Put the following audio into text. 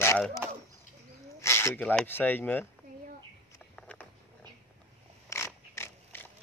ជួយកន្លែងផ្សេងមើល។